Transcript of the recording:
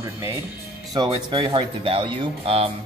Made, so it's very hard to value.